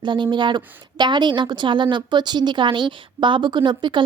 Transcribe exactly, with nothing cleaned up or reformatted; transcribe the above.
నిమిరాడు. Daddy, నాకు చాలా నొప్పి వచ్చింది, కానీ బాబుకు నొప్పి కల.